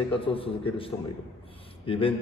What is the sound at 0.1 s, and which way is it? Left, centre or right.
A man's voice, centre.